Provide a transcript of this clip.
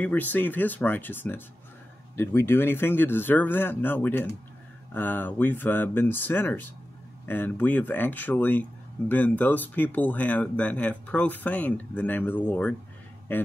We receive his righteousness. Did we do anything to deserve that? No, we didn't. We've been sinners, and we have actually been those people that have profaned the name of the Lord. And